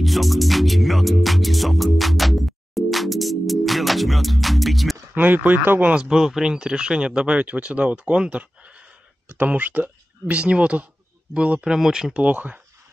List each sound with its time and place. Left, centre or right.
0.0 s music: centre
5.1 s speech: right
5.9 s speech: centre